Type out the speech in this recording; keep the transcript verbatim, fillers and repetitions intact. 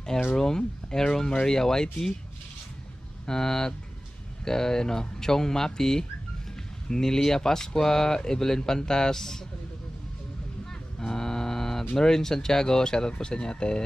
Erom, Erom Maria Whitey, at kay ano, Chong Mapi, Nilia Pascua, Evelyn Pantas, at Marin Santiago, shoutout po sa inyo, ate.